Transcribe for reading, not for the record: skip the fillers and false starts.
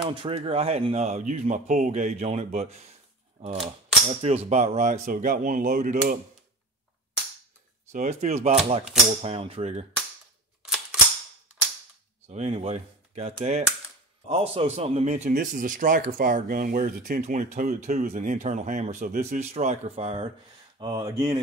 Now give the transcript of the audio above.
Trigger. I hadn't used my pull gauge on it, but that feels about right. So got one loaded up. So it feels about like a 4-pound trigger. So anyway, got that. Also something to mention, this is a striker fire gun, whereas the 10/22 is an internal hammer. So this is striker fired. Again,